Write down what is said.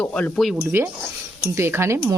অল্পই উঠবে, কিন্তু এখানে।